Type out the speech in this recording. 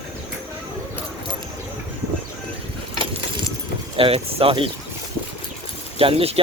Evet, sahil. Gelmişken.